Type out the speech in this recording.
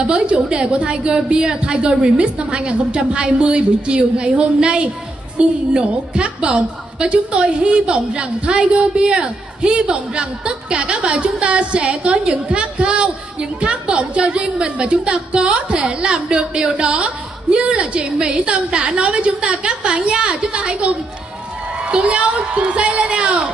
Với chủ đề của Tiger Beer, Tiger Remix năm 2020 buổi chiều ngày hôm nay, bùng nổ khát vọng. Và chúng tôi hy vọng rằng Tiger Beer, hy vọng rằng tất cả các bạn chúng ta sẽ có những khát khao, những khát vọng cho riêng mình và chúng ta có thể làm được điều đó như là chị Mỹ Tâm đã nói với chúng ta các bạn nha. Chúng ta hãy cùng nhau cùng xây lên nào.